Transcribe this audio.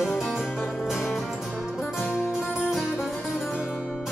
(no speech)